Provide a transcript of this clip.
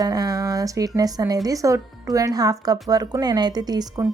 Sweetness అనేది. So 2.5 cup వరకు నేనైతే తీసుకుంటున్నాను.